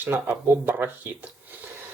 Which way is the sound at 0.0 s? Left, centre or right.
Right.